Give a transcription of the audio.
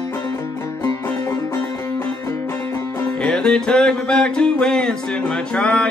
Yeah, they took me back to Winston, my trial.